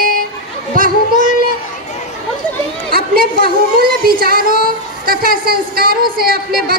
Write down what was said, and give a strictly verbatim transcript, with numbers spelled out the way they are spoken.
बहुमूल्य अपने बहुमूल्य विचारों तथा संस्कारों से अपने।